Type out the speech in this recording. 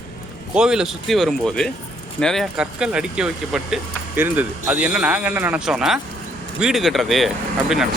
கோவிலை சுற்றி வரும்போது நிறையா கற்கள் அடுக்கி வைக்கப்பட்டு இருந்தது. அது என்ன, நாங்கள் என்ன நினச்சோன்னா வீடு கட்டுறது அப்படின்னு நினச்சோம்.